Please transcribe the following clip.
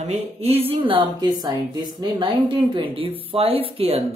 हमें ईजिंग नाम के साइंटिस्ट ने 1925 के अंदर।